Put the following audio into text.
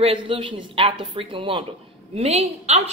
Resolution is out the freaking window. Me, I'm